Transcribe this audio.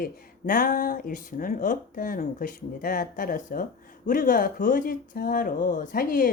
나일 수는 없다는 것입니다. 따라서 우리가 거짓 자아로 자기의